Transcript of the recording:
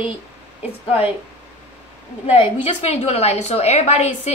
It's like we just finished doing the lightning, so everybody is sitting.